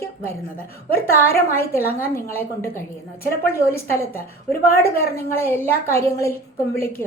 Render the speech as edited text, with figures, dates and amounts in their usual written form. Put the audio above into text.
വരുന്നത്. ഒരു താരമായി തിളങ്ങാൻ നിങ്ങളെ കൊണ്ട് കഴിയുന്നു. ചിലപ്പോൾ ജോലി സ്ഥലത്ത് ഒരുപാട് പേർ നിങ്ങളെ എല്ലാ കാര്യങ്ങളിലും വിളിക്കുക.